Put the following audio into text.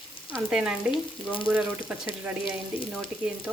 అంతేనండి, గోంగూర రోటి పచ్చడి రెడీ అయింది. నోటికి ఎంతో.